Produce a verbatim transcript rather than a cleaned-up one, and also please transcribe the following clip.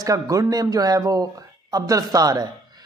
इसका good name जो है वो अब्दुल सत्तार है।